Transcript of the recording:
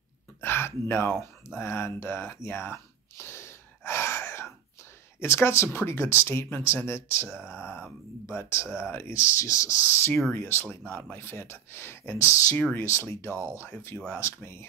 No, and yeah. It's got some pretty good statements in it, but it's just seriously not my fit and seriously dull, if you ask me.